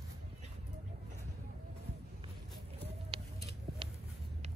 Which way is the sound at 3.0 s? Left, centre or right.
Right.